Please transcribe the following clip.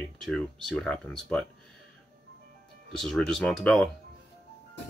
To see what happens. But this is Ridges Montebello.